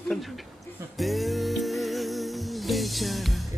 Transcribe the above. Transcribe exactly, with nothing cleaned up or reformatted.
दिल बेचारा।